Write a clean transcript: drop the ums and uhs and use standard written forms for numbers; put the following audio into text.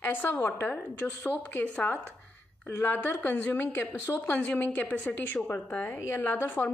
ऐसा वाटर जो सोप के साथ lather consuming soap consuming capacity show करता है या लादर फॉर्मिंग।